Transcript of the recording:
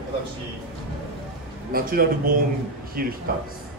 私、ナチュラルボーンヒールヒッターです。